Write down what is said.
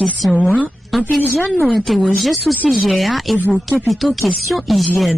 Kesyon an, anpil jèn nou entèwoje sou sijè a evoke pito kesyon ijyèn.